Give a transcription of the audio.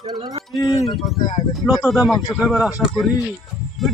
লতাদা মাংস খাবার আশা করি।